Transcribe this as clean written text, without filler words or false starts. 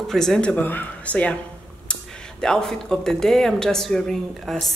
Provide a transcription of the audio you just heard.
Presentable. So yeah, the outfit of the day, I'm just wearing a